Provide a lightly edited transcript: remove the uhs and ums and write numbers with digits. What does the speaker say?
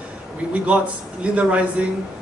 We got Linda Rising.